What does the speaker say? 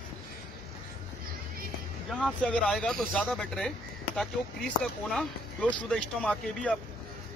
यहां से अगर आएगा तो ज्यादा बेटर है, ताकि वो क्रीज का कोना close to the stump आके भी आप।